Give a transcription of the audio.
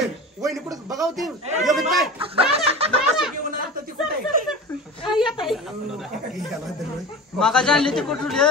वहिनी कुठे बघावती योगित नाही. घेऊन आलं ती कुठे? मागा जाणली ते कुठे?